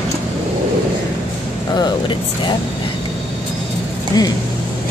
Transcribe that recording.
Oh, would it stab?